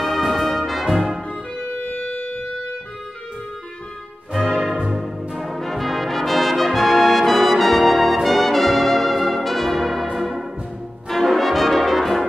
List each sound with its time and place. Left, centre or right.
0.0 s brass instrument: centre
1.6 s music: left
4.3 s music: centre
4.9 s brass instrument: centre
10.1 s music: centre
11.1 s brass instrument: centre